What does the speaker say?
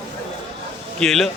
কি হইলো?